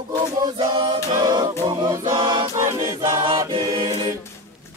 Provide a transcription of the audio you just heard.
Hukumu zako ni za adili.